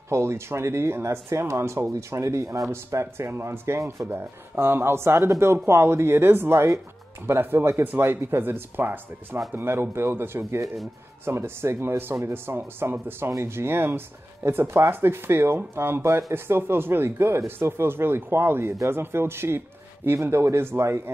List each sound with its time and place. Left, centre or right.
0.1 s speech: right
4.1 s speech: right